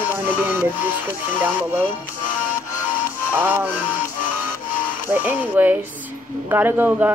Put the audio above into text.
Going to be in the description down below. But anyways, gotta go, guys.